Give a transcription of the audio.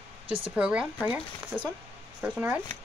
Just a program right here. This one. First one I read.